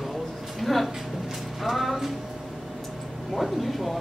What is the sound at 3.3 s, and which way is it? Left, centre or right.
Speech, centre.